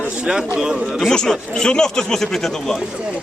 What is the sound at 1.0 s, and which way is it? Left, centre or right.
A man's voice, centre.